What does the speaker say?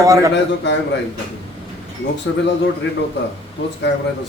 Trend आहे तो कायम राहील का? लोकसभेला जो ट्रेंड होता तोच कायम राहील.